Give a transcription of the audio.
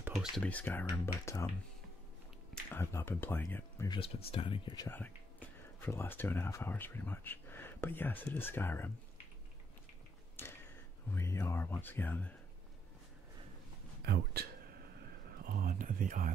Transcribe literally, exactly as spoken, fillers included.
Supposed to be Skyrim, but um, I've not been playing it. We've just been standing here chatting for the last two and a half hours, pretty much. But yes, it is Skyrim. We are once again out on the island.